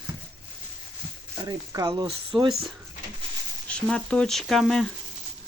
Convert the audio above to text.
Рибка лосось шматочками.